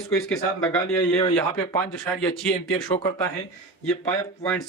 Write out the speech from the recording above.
इसको इसके साथ लगा लिया। ये यहाँ पे 5.6 एम्पियर शो करता है, ये 5.